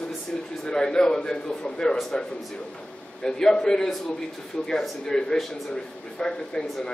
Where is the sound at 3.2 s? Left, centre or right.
Centre.